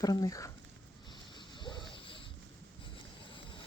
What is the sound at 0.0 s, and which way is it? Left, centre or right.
Speech, centre.